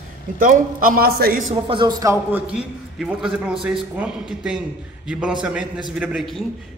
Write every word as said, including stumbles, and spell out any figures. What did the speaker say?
Então, a massa é isso, eu vou fazer os cálculos aqui e vou trazer pra vocês quanto que tem de balanceamento nesse virabrequim.